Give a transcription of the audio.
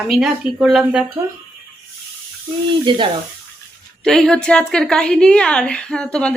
আমি না কি করলাম দেখো, এই যে দাঁড়াও। তো এই হচ্ছে আজকের কাহিনী। আর তোমাদের।